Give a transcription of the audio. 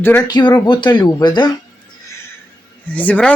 Дураків робота любить, да? Зібрала.